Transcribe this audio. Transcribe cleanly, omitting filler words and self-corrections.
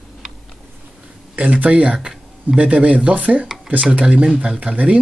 El TRIAC BTB12, que es el que alimenta el calderín.